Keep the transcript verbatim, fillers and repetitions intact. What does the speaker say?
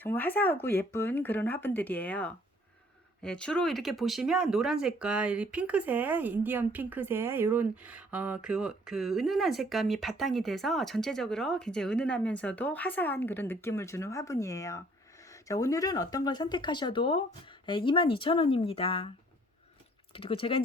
정말 화사하고 예쁜 그런 화분들이에요. 예, 주로 이렇게 보시면 노란색과 이 핑크색, 인디언 핑크색 이런 어, 그, 그 은은한 색감이 바탕이 돼서 전체적으로 굉장히 은은하면서도 화사한 그런 느낌을 주는 화분이에요. 자, 오늘은 어떤 걸 선택하셔도 이만 이천 원입니다. 그리고 제가